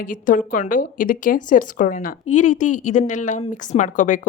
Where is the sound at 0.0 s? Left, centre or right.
Left.